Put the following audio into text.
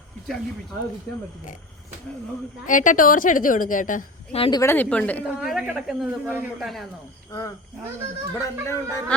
ഏട്ടാ ടോർച്ച് എടുത്ത് കൊടുക്ക ഏട്ടാ. ആണ്ട് ഇവിടെ നിപ്പുണ്ട്. താഴെ കിടക്കുന്നത് പുറംപൂട്ടാനാന്നോ? ഇവിടെ എല്ലാം ഉണ്ടായിരുന്നു.